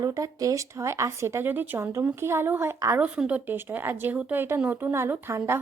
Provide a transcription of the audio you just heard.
আলুটার test হয়, আর সেটা যদি চন্দ্রমুখী আলু হয় আরও সুন্দর টেস্ট হয়। আর যেহেতু এটা নতুন আলু, ঠান্ডা।